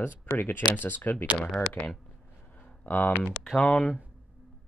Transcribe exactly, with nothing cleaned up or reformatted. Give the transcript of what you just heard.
There's a pretty good chance this could become a hurricane. Um, cone.